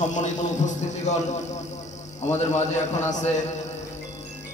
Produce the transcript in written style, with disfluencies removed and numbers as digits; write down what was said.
সম্মানিত উপস্থিতিগণ, আমাদের মাঝে এখন আছে।